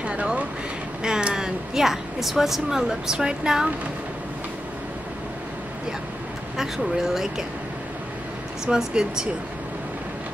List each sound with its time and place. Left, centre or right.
0.0 s a sound: right
1.0 s a woman's voice: centre
6.5 s speech: centre
8.6 s speech: centre